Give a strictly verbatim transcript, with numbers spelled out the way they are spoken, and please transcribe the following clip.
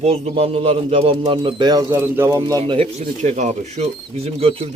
Boz dumanlıların devamlarını, beyazların devamlarını hepsini çek abi. Şu bizim götürdüğümüz.